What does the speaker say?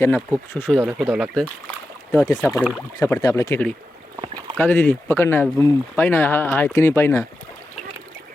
त्यांना खूप शोधावं लागतं, तेव्हा ते सापडते आपल्या खेकडी. का गं दीदी, पकड ना, पाहि ना, हा आहेत की नाही पाहि ना.